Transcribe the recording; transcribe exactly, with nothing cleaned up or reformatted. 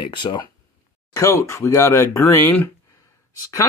So, coat, we got a green. It's kind